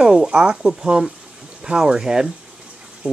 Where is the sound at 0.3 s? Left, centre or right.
Centre.